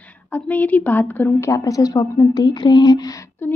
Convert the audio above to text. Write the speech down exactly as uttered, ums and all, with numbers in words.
अब मैं यदि बात करूं कि आप ऐसे स्वप्न देख रहे हैं तो।